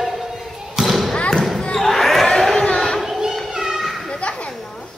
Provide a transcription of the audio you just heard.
脱がへんの？